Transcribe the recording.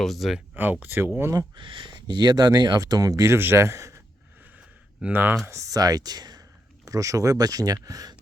З аукціону. Є даний автомобіль вже на сайті. Прошу вибачення.